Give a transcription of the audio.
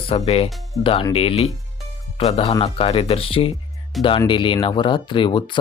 ಸಭೆ ದಾಂಡೇಲಿ, ಪ್ರಧಾನ ಕಾರ್ಯದರ್ಶಿ, ದಾಂಡೇಲಿ ನವರಾತ್ರಿ ಉತ್ಸವ.